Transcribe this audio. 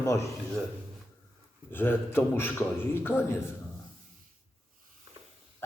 Że to mu szkodzi i koniec. No.